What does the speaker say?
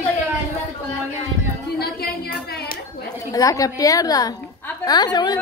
Si no quieren ir a playar, pues. La que pierda. Ah, según.